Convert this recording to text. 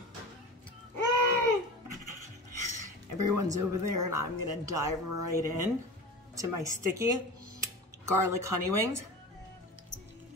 Everyone's over there and I'm gonna dive right in to my sticky garlic honey wings.